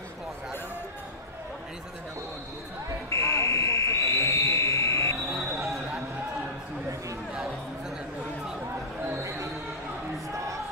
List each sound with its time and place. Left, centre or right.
3.1 s buzzer: left
5.6 s a sound: centre
9.1 s basketball bounce: right